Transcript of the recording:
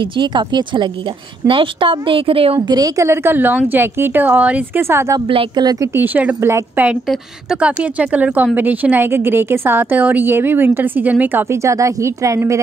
लीजिए, काफ़ी अच्छा लगेगा। नेक्स्ट आप देख रहे हो ग्रे कलर का लॉन्ग जैकेट और इसके साथ आप ब्लैक कलर की T shirt, black pant, तो काफ़ी अच्छा कलर कॉम्बिनेशन आएगा ग्रे के साथ। और ये भी विंटर सीजन में काफ़ी ज़्यादा ही ट्रेंड में।